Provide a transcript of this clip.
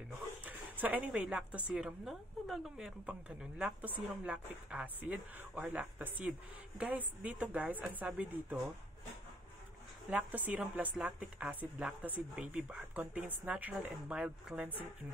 No? So anyway, lactoserum, no, talagang meron pang ganun. Lactoserum lactic acid or lactacid. Guys, dito guys, ang sabi dito, Lactoserum plus lactic acid Lactacid Baby Bath contains natural and mild cleansing.